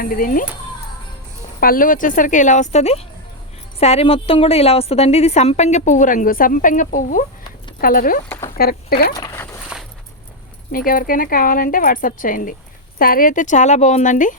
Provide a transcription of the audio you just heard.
అండి దీన్ని. పళ్ళు వచ్చేసరికి ఇలా వస్తుంది. శారీ మొత్తం కూడా ఇలా వస్తుందండి. ఇది సంపెంగ పువ్వు రంగు, సంపెంగ పువ్వు కలరు కరెక్ట్గా. మీకు ఎవరికైనా కావాలంటే వాట్సాప్ చేయండి. శారీ అయితే చాలా బాగుందండి.